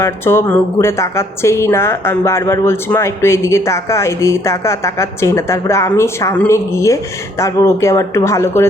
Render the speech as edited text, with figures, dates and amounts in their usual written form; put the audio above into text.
পারছো মুখ ঘুরে তাকাচ্ছেই না। আমি বারবার বলছি মা একটু এদিকে তাকা, এদিকে তাকা, তাকাচ্ছেই না। তারপরে আমি সামনে গিয়ে তারপর ওকে আবার একটু ভালো করে।